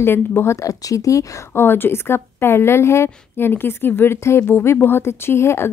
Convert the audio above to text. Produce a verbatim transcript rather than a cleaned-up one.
Length बहुत अच्छी थी और जो इसका पैरेलल है यानी कि इसकी विड्थ है वो भी बहुत अच्छी है।